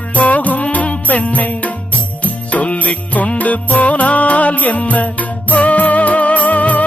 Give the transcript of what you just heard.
போகும் பெண்ணே சொல்லிக் கொண்டு போனால் என்ன? ஓ.